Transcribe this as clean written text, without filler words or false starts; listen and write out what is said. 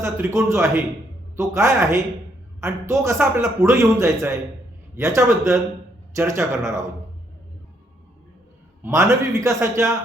त्रिकोण जो आहे तो काय आहे आणि तो कसा आपल्याला पुढे घेऊन जायचा आहे याच्याबद्दल चर्चा करणार आहोत. मानवी विकासाच्या.